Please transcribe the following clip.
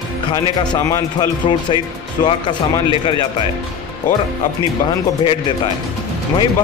खाने का सामान, फल फ्रूट सहित सुहाग का सामान लेकर जाता है और अपनी बहन को भेंट देता है। वहीं।